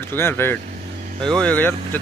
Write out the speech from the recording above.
चुके हैं रेट। देखो 1000।